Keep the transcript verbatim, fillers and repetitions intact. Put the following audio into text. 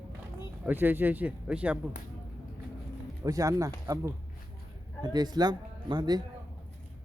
ওইসে ওইসে ওইসে ওইসে আব্বু, ওইসে আন্না আব্বু, হাদি ইসলাম মাহাদি।